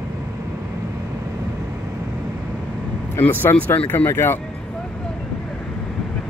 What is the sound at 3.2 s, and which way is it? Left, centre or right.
Speech, left.